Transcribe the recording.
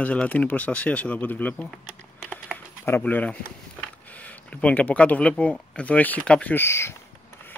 Ζελατίνη προστασίας εδώ από ό,τι βλέπω. Πάρα πολύ ωραία. Λοιπόν, και από κάτω βλέπω εδώ έχει κάποιους.